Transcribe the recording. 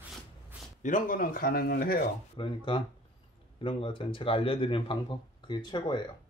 이런 거는 가능을 해요. 그러니까 이런 것은 제가 알려드리는 방법, 그게 최고예요.